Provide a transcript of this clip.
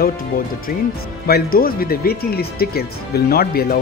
Allowed to board the trains, while those with the waiting list tickets will not be allowed.